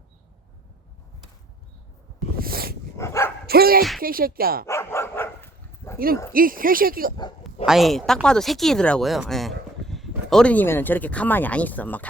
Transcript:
조용해, 이 개새끼야. 이놈, 이 개새끼가. 아니, 딱 봐도 새끼더라고요. 예. 어른이면 저렇게 가만히 안 있어. 막.